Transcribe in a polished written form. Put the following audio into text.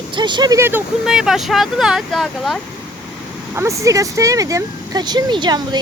Taşa bile dokunmayı başardılar dalgalar. Ama size gösteremedim. Kaçırmayacağım burayı.